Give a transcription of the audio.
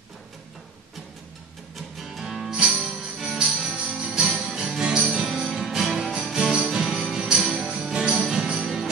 (no speech)